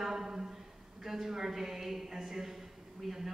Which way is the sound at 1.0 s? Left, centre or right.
Centre.